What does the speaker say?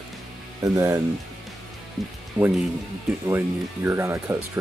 And then when you're gonna cut straight.